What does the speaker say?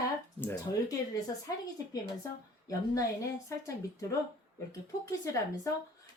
네. 절개를 해서 살이 잡히면서 옆 라인에 살짝 밑으로 이렇게 포켓을 하면서.